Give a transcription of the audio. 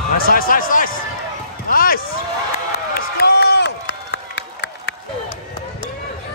Nice, nice, nice, nice! Nice! Let's go!